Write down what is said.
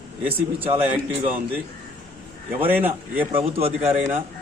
ACB చాలా యాక్టివ్గా ఉంది. ఎవరైనా ఏ ప్రభుత్వ అధికారి అయినా